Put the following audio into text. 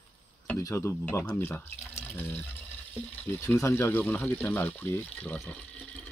넣으셔도 무방합니다. 예, 이게 증산작용을 하기 때문에 알코올이 들어가서.